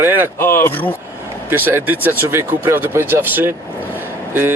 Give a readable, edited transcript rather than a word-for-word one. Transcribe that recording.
Pierwsza edycja, człowieku, prawdę powiedziawszy.